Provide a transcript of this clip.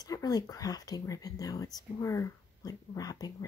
It's not really crafting ribbon though, it's more like wrapping ribbon.